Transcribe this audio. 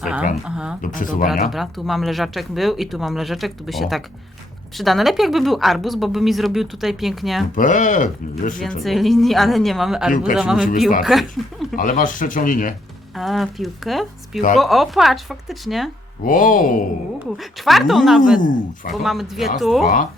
Ekran do A przesuwania. Dobra, tu mam leżaczek był i tu mam leżaczek, tu by się O. tak przyda. No lepiej, jakby był arbuz, bo by mi zrobił tutaj pięknie No pewnie, jeszcze czego. więcej linii, ale nie mamy arbuza, mamy Piłka ci musi piłkę. wystarczyć. Ale masz trzecią linię. A, piłkę? Z piłką? Tak. O, patrz, faktycznie. Wow! Uuu, czwartą nawet, Czwartą. bo mamy dwie tu. Raz, dwa.